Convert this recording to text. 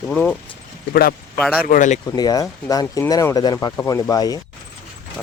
ఇప్పుడు ఆ పడారు గోడ లెక్క ఉంది కదా, దాని కిందనే ఉంటుంది, దాని పక్క పొండి బావి.